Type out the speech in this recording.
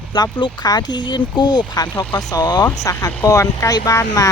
รับลูกค้าที่ยื่นกู้ผ่านธกสสหกรณ์ใกล้บ้านมา